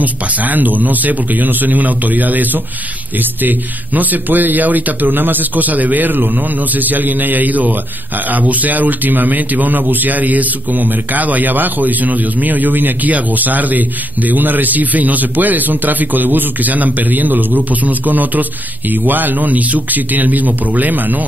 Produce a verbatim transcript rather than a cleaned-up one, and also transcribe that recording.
Pasando, no sé, porque yo no soy ninguna autoridad de eso, este, no se puede ya ahorita, pero nada más es cosa de verlo, ¿no? No sé si alguien haya ido a, a, a bucear últimamente y va uno a bucear y es como mercado allá abajo, y dice uno, Dios mío, yo vine aquí a gozar de, de un arrecife y no se puede, es un tráfico de buzos que se andan perdiendo los grupos unos con otros, igual, ¿no? Nizuc sí tiene el mismo problema, ¿no?